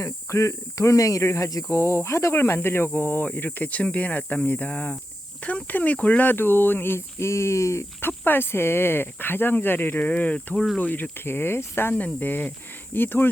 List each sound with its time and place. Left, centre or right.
0.0 s speech: left
8.2 s speech: left